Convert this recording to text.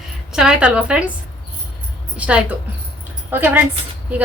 ಚೆನ್ನಾಯ್ತಲ್ವಾ friends? ಇಷ್ಟ ಆಯಿತು. Okay friends, ಈಗ.